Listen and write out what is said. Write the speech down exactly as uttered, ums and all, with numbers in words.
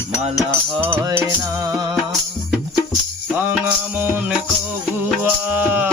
মালা হয় না। ভাঙা মন কবুয়া।